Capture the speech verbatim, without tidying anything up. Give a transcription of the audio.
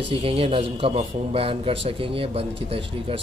सीखेंगे, नज़्म का मफ़हूम बयान कर सकेंगे, बंद की तशरीह कर।